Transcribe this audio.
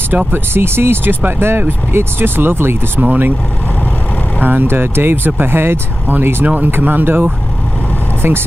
Stop at CC's just back there. It's just lovely this morning. And Dave's up ahead on his Norton Commando. Thinks